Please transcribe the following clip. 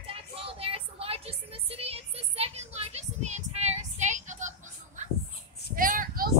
Back wall there is the largest in the city. It's the second largest in the entire state of Oklahoma. They are